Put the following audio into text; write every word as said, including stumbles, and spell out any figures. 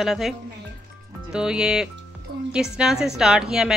थे। तो ये किस तरह से स्टार्ट किया मैंने।